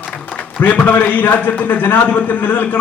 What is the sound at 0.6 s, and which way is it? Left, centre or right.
A man's voice, left.